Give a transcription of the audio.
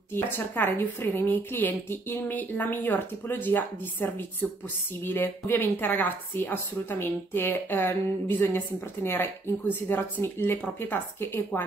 Per cercare di offrire ai miei clienti la miglior tipologia di servizio possibile. Ovviamente ragazzi, assolutamente bisogna sempre tenere in considerazione le proprie tasche e quanto.